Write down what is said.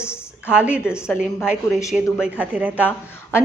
Khalid સલીમભાઈ કુરેશીએ Dubai ખાતે રહેતા.